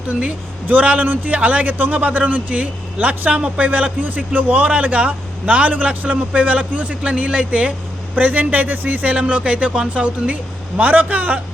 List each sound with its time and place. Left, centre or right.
0.1 s a man's voice: right
0.7 s a man's voice: right
1.4 s a man's voice: right
8.1 s a man's voice: right
10.8 s a man's voice: right